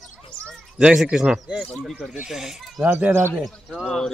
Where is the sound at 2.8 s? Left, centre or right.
Right.